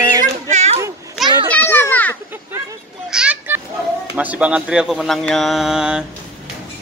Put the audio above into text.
Masih Bang Adriel pemenangnya.